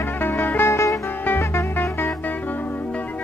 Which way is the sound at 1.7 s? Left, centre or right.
Left.